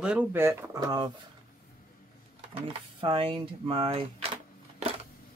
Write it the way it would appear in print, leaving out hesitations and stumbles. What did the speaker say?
Little bit of, let me find my